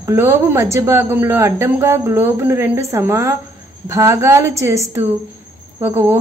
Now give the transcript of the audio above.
Globe మధ్య భాగంలో అడ్డంగా గ్లోబును రెండు సమభాగాలు చేస్తూ ఒక.